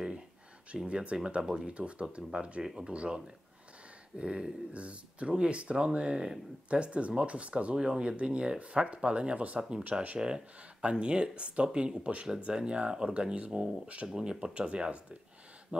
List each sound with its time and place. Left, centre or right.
0.8 s speech: right
1.7 s speech: right
2.6 s speech: centre
2.9 s speech: right
4.2 s speech: right
9.6 s speech: centre
14.0 s speech: centre; by 15.9 s right